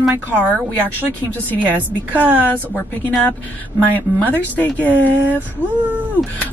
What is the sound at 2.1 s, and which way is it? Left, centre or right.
Speech, right.